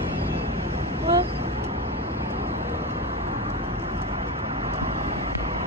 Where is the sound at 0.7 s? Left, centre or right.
Right.